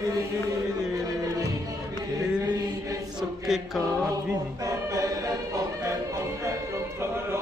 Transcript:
Vini, vini, vini, vini, vini. Vini, vini, souke kò. M ap vini.